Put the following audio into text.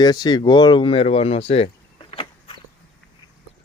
દેશી ગોળ ઉમેરવાનો છે.